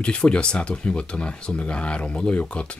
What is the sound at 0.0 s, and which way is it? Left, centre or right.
Speech, centre.